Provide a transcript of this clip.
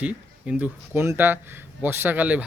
কিন্তু কোনটা বর্ষাকালে।